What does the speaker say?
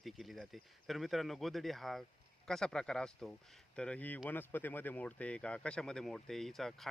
केली जाते. तर मित्रांनो, गोदडी हा कसा प्रकार असतो, तर ही वनस्पतीमध्ये मोडते का कशामध्ये मोडते, हिचा.